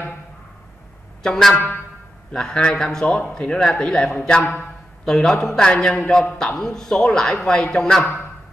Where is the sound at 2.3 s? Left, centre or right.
Centre.